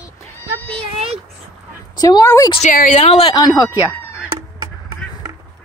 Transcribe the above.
2 more weeks, Jerry, then I'll let unhook you.